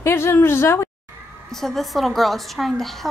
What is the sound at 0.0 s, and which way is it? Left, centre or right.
Speech, left.